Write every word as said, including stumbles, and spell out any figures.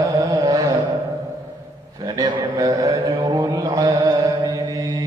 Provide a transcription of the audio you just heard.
فنعم أجر العاملين.